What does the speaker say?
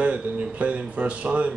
And you played him first time.